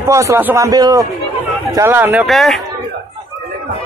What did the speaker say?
Pos langsung ambil jalan, oke?